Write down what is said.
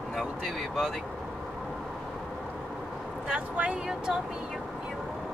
No TV, buddy. That's why you told me you.